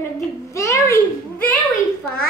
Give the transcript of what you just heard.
Gonna be very, very fun.